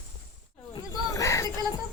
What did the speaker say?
मी दोन भाकरी केलं तर.